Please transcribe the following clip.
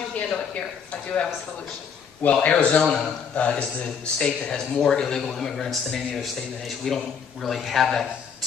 You handle it here? I do have a solution. Well, Arizona is the state that has more illegal immigrants than any other state in the nation. We don't really have that.